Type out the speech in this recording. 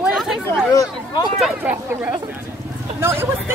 What it tastes like? Don't drop the road. No, it was.